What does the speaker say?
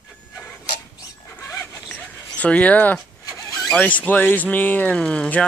So yeah, Ice Blaze, me, and John.